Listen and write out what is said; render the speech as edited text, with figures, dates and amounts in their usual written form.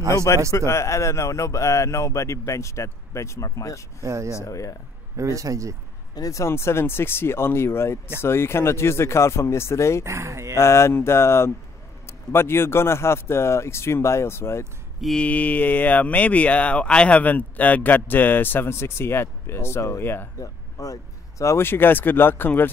Nobody, I don't know. No, nobody benched that benchmark much. Yeah. So yeah. We will change it. And it's on 760 only, right? Yeah. So you cannot use the card from yesterday. Yeah. And but you're gonna have the extreme BIOS, right? Yeah, maybe. I haven't got the 760 yet. So yeah. Yeah. All right. So I wish you guys good luck. Congratulations.